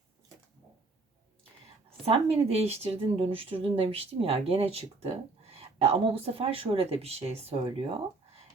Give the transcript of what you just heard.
Sen beni değiştirdin, dönüştürdün demiştim ya, gene çıktı. Ama bu sefer şöyle de bir şey söylüyor.